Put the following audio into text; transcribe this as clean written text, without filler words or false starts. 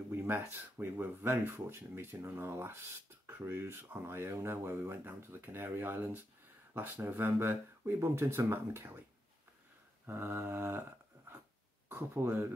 We met, we were very fortunate meeting on our last cruise on Iona, where we went down to the Canary Islands last November. We bumped into Matt and Kelly. A couple of